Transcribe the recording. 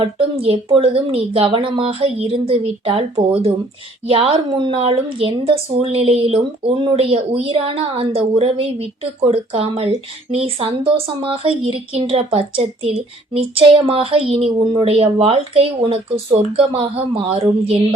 மட்டும் எப்பொழுதும் நீ கவனமாக இருந்துவிட்டால் போதும். யார் முன்னாலும் எந்த சூழ்நிலையிலும் உன்னுடைய உயிரான அந்த உறவை விட்டு கொடுக்காமல் நீ சந்தோஷமாக இருக்கின்ற பட்சத்தில் நிச்சயமாக இனி உன்னுடைய வாழ்க்கை உனக்கு சொர்க்கமாக மாறும்.